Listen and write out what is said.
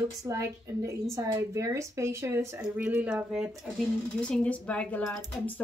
Looks like on the inside, very spacious. I really love it. I've been using this bag a lot.